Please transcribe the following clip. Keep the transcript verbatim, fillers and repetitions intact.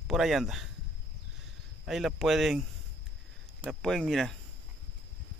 Por ahí anda. Ahí la pueden, la pueden mirar.